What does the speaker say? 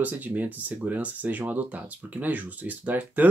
Procedimentos de segurança sejam adotados, porque não é justo estudar tanto.